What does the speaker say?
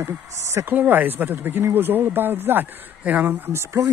secularized, but at the beginning it was all about that. And I'm exploring.